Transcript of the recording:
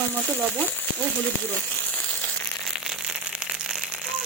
মতো লবণ ও হলুদ গুঁড়ো।